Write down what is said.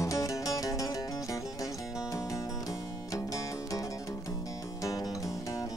(no speech)